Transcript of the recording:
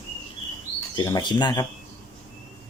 เจอกันใหม่คลิปหน้าครับ